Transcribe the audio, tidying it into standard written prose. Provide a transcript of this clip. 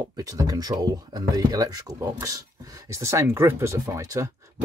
Bit of the control and the electrical box. It's the same grip as a fighter.